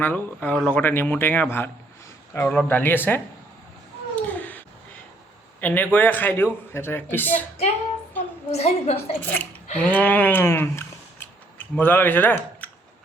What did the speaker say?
বনালোঁ আৰু লগতে নেমু টেঙা ভাত আৰু অলপ দালি আছে। এনেকৈয়ে খাই দিওঁ এটা এক পিচ। বুজাই নালাগে। মজা লাগিছে দেই।